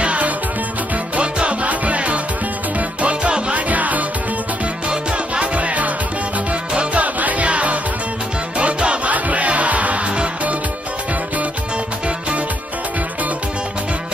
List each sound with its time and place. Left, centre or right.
0.0 s music: right
3.5 s music: right
4.8 s music: right
6.7 s music: right
7.0 s music: right